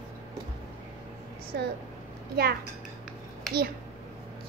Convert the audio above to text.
So, yeah. Yeah.